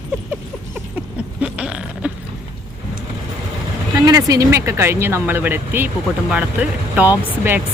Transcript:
അങ്ങനെ സിനിമയൊക്കെ കഴിഞ്ഞ് നമ്മളിവിടെ എത്തി. പൂക്കോട്ടുംപാടത്ത് ടോപ്സ് ബാഗ്സ്.